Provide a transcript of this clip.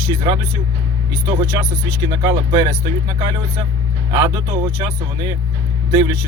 6 градусів, і з того часу свічки накала перестають накалюватися, а до того часу вони, дивлячись